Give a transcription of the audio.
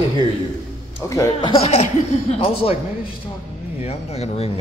Hear you. Okay. Yeah. I was like, maybe she's talking to me. I'm not gonna ring.